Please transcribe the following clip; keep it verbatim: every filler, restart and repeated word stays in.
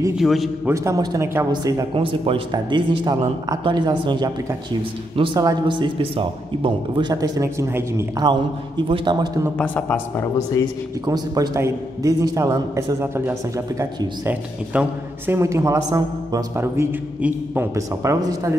Vídeo de hoje vou estar mostrando aqui a vocês a como você pode estar desinstalando atualizações de aplicativos no celular de vocês, pessoal. E bom, eu vou estar testando aqui no Redmi A um e vou estar mostrando passo a passo para vocês de como você pode estar aí desinstalando essas atualizações de aplicativos, certo? Então, sem muita enrolação, vamos para o vídeo. E bom, pessoal, para você estar